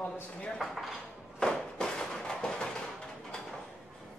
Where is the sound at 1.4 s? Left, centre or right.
Centre.